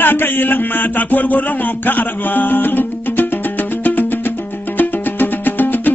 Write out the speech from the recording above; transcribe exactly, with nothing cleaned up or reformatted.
Ka yila mata korgorongo karaba.